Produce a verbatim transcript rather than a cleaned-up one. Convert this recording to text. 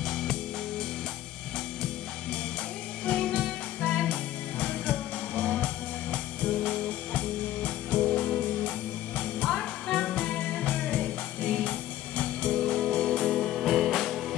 And if we met five years ago or so, our smiles never exchanged.